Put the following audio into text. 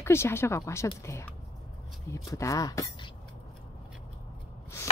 깨끗이 하셔갖고 하셔도 돼요. 예쁘다.